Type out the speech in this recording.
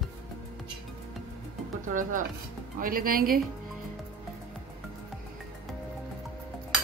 ऊपर थोड़ा सा ऑयल लगाएंगे।